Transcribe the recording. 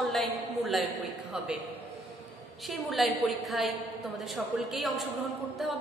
Online মূল্যায়ন পরীক্ষা হবে। সেই মূল্যায়ন পরীক্ষায় তোমাদের সকলকেই অংশগ্রহণ করতে হবে।